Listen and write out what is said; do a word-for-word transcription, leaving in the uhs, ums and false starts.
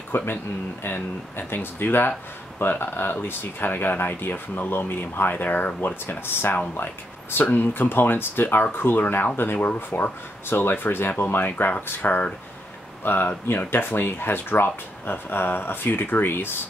Equipment and, and, and things to do that, but uh, at least you kinda got an idea from the low, medium, high there of what it's gonna sound like. Certain components are cooler now than they were before. So like for example, my graphics card, uh, you know, definitely has dropped a, a, a few degrees.